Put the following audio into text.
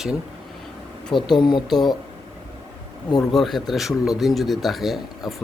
প্রথমত মুরগর ক্ষেত্রে 16 দিন যদি থাকে।